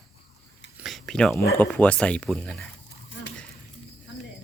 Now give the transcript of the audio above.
พี่น้องมึงกว่าผัวใส่ปุ่นนั่นนะ